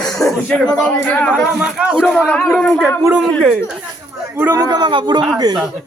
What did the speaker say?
Cake মাখাও, cake মাখাও, পুরো মাখা, পুরো মুখে, পুরো মুখে, পুরো মুখে মাখা, পুরো মুখে।